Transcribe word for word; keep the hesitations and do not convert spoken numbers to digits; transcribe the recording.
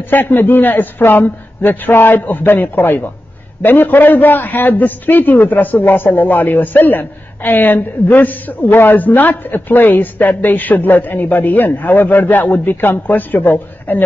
Attack Medina is from the tribe of Bani Qurayza. Bani Qurayza had this treaty with Rasulullah sallallahu alaihi wasallam, and this was not a place that they should let anybody in. However, that would become questionable, and